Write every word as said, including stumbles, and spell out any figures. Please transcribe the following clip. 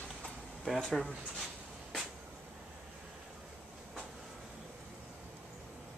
Bathroom.